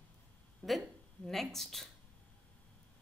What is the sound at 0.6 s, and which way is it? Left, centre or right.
A woman's voice, centre.